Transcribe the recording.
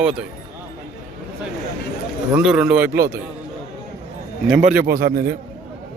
అవుతాయి. రెండు రెండు వైపులు అవుతాయి. నెంబర్ చెప్పు సార్ నీది.